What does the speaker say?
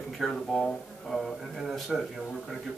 Taking care of the ball, and I said, you know, we're going to give